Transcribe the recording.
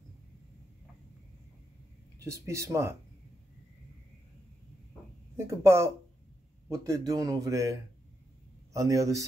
Just be smart. Think about what they're doing over there on the other side.